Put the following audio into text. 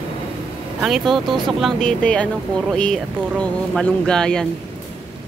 Ang itutusok lang dito ay ano, puro malunggayan.